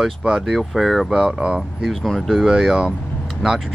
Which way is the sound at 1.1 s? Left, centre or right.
Centre.